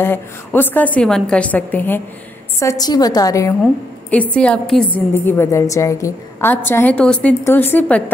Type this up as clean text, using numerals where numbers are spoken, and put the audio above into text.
है उसका सेवन कर सकते हैं। सच्ची बता रही हूँ, इससे आपकी ज़िंदगी बदल जाएगी। आप चाहें तो उस दिन तुलसी पत्ता।